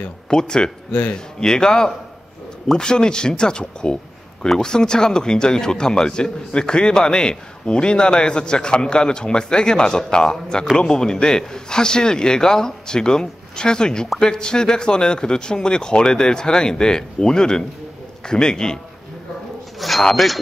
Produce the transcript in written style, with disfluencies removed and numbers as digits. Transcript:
보트. 네. 얘가 옵션이 진짜 좋고 그리고 승차감도 굉장히 좋단 말이지. 근데 그에 반해 우리나라에서 진짜 감가를 정말 세게 맞았다. 자, 그런 부분인데 사실 얘가 지금 최소 600, 700선에는 그래도 충분히 거래될 차량인데 오늘은 금액이